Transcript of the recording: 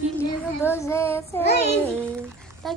Que lindo, gente. Tá.